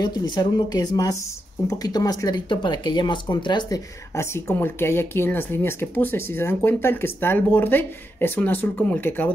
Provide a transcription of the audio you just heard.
Voy a utilizar uno que es más, un poquito más clarito para que haya más contraste, así como el que hay aquí en las líneas que puse. Si se dan cuenta, el que está al borde es un azul como el que acabo